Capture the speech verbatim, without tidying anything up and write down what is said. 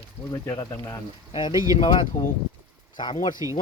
โอ้ยไม่เจอกันตั้งนาน เอ่อได้ยินมาว่าถูกสามงวดสี่งวด